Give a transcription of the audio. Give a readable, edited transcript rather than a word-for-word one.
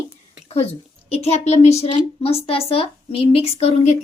खजूर. इथे आपलं मिश्रण मस्त असं मी मिक्स करून घेतलं.